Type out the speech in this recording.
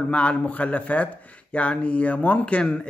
مع المخلفات. يعني ممكن.